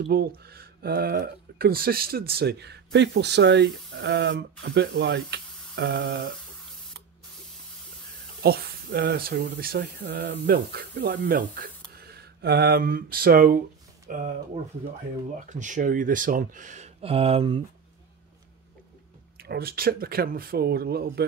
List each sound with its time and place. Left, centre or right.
0.0 s speech: right
8.4 s speech: right
19.3 s speech: right